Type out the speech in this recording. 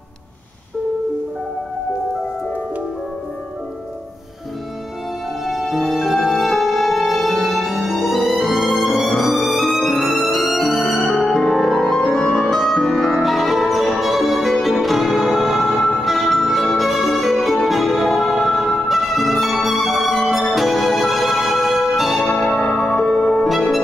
(no speech)